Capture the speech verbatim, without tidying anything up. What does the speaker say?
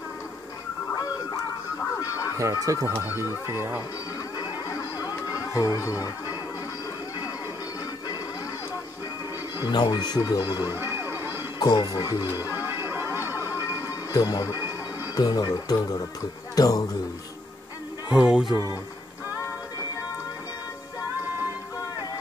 Yeah, it took a while to figure out. Hold on. Now we should be able to go over here. Do my, do another thing that I put down is. Hell yeah.